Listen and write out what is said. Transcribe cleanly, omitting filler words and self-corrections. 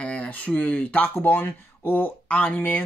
sui Tankobon o anime.